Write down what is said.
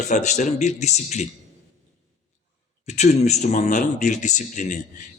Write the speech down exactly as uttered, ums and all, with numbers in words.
Kardeşlerim, bir disiplin. Bütün Müslümanların bir disiplini.